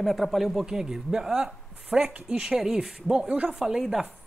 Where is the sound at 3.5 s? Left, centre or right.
Centre.